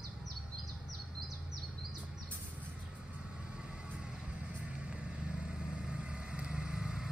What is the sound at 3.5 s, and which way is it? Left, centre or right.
Vehicle, right.